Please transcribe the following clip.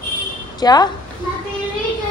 क्या?